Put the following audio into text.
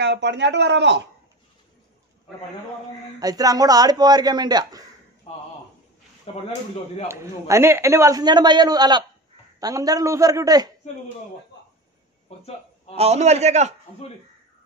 പടിഞ്ഞാട്ട് മാറാമോ? ഇത്ര അങ്ങോട്ട് ആടിപ്പോകാതിരിക്കാൻ വേണ്ടിയാ. അതിന് എന്നെ വത്സൻ ചേട്ടൻ പയ്യ അല്ല തങ്കം ചേട്ടൻ ലൂസ് ഇറക്കി വിട്ടേ. ആ ഒന്ന് വലിച്ചേക്കാ.